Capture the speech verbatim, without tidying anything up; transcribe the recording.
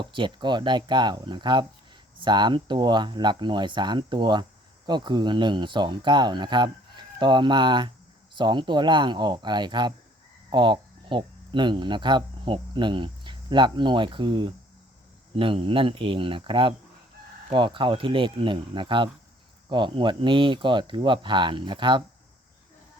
เจ็ดก็ได้เก้านะครับสามตัวหลักหน่วยสามตัวก็คือหนึ่ง สอง เก้านะครับ ต่อมาสองตัวล่างออกอะไรครับ ออกหก หนึ่งนะครับหก หนึ่งหลักหน่วยคือ หนึ่งนั่นเองนะครับ ก็เข้าที่เลขหนึ่งนะครับ ก็งวดนี้ก็ถือว่าผ่านนะครับ